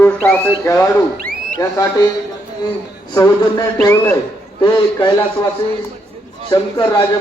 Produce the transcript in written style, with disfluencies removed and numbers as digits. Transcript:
असे खेळाडू यासाठी सौजन्य ठेवलंय ते कैलासवासी शंकर राजे.